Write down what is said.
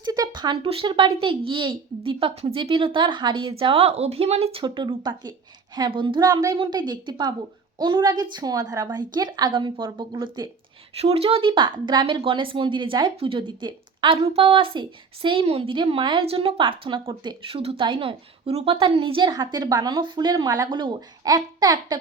ফান্টুসের বাড়িতে গিয়েই দীপা খুঁজে পেল তার হারিয়ে যাওয়া অভিমানী ছোট রূপাকে। হ্যাঁ বন্ধুরা, আমরা এমনটাই দেখতে পাবো অনুরাগের ছোঁয়া ধারাবাহিকের আগামী পর্বগুলোতে। সূর্য ও দীপা গ্রামের গণেশ মন্দিরে যায় পুজো দিতে, আর রূপাও আসে সেই মন্দিরে মায়ের জন্য প্রার্থনা করতে। শুধু তাই নয়, রূপা তার নিজের হাতের বানানো ফুলের মালাগুলোও একটা একটা।